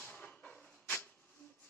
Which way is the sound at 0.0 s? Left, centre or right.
Left.